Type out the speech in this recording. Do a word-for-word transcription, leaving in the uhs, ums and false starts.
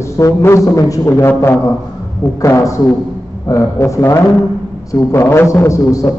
Só, não somente olhar para o caso uh, offline, seu browser, seu.